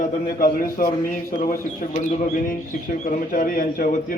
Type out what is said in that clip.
आदरणीय काजळे सर, मी सर्व शिक्षक बंधू भगिनी, शिक्षक कर्मचारी यांच्या वतीनं.